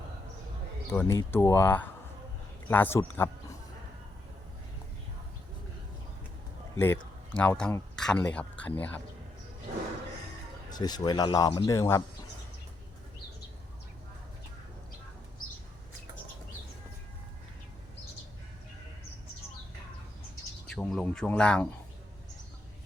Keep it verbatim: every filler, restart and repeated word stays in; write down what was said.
ตัวนี้ตัว ล่าสุดครับ เลดเงาทั้งคันเลยครับ คันนี้ครับ สวยๆหล่อๆเหมือนเดิมครับ ช่วงลงช่วงล่าง